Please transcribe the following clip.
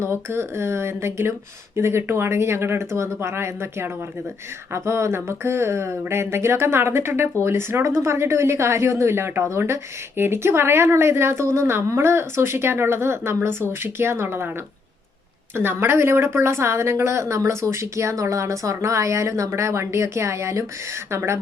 നോക്ക്, എന്തെങ്കിലും ഇത് കിട്ടുവാണെങ്കിൽ ഞങ്ങളുടെ അടുത്ത് വന്ന് പറ എന്നൊക്കെയാണ് പറഞ്ഞത്. അപ്പോൾ നമുക്ക് ഇവിടെ എന്തെങ്കിലുമൊക്കെ നടന്നിട്ടുണ്ടെങ്കിൽ പോലീസിനോടൊന്നും പറഞ്ഞിട്ട് വലിയ കാര്യമൊന്നുമില്ല കേട്ടോ. അതുകൊണ്ട് എനിക്ക് പറയാനുള്ള ഇതിനകത്തുനിന്ന് നമ്മൾ സൂക്ഷിക്കാനുള്ളത് നമ്മൾ സൂക്ഷിക്കുക എന്നുള്ളതാണ്. നമ്മുടെ വിലപിടിപ്പുള്ള സാധനങ്ങൾ നമ്മൾ സൂക്ഷിക്കുക എന്നുള്ളതാണ്. സ്വർണ്ണം ആയാലും നമ്മുടെ വണ്ടിയൊക്കെ ആയാലും നമ്മുടെ.